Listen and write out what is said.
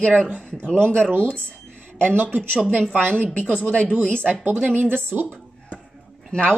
longer roots and not to chop them finely, because what I do is I pop them in the soup. Now.